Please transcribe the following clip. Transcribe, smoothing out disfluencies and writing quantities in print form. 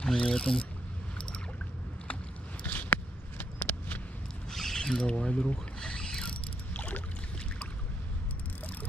Вот он. Давай, друг.